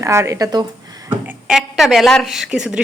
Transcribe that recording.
আর এটা তো একটা বেলার কিছু দৃশ্য।